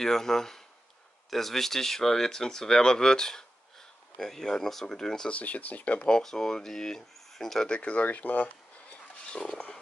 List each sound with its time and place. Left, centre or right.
0.0 s speech: centre
5.3 s speech: left
6.0 s speech: centre
7.6 s speech: left
8.0 s speech: left
8.5 s a sound: left